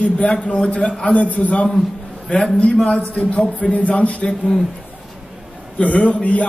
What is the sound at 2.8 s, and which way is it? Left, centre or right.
A man's voice, left.